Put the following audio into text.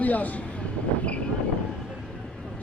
Yaş.